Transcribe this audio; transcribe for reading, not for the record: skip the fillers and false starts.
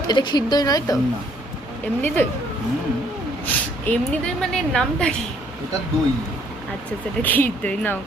এটা ক্ষীর দই নয় তো? না। এমনি দই? হুম। এমনি দই মানে নামটা কি? এটা দই। আচ্ছা, সেটা ক্ষীর দই নাও।